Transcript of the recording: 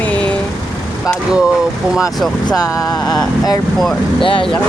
Bago pumasok sa airport. Dahil ang